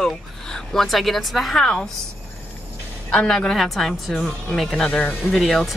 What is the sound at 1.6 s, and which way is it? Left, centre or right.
Speech, centre.